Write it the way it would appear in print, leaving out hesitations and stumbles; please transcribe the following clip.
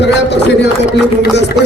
सगळ्या पक्षांनी आपापली भूमिका स्पष्ट.